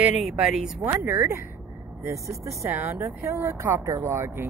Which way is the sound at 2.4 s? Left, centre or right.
Right.